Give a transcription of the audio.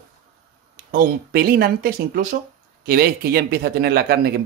O un pelín antes incluso, que veis que ya empieza a tener la carne, que